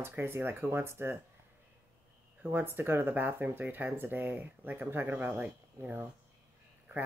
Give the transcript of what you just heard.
Crazy. Like, who wants to go to the bathroom 3 times a day? Like, I'm talking about, like, you know, crap.